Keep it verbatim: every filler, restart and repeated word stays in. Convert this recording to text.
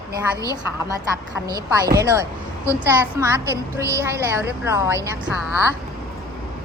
นะคะพี่ขามาจัดคันนี้ไปได้เลย กุญแจ Smart Entry ให้แล้วเรียบร้อยนะคะ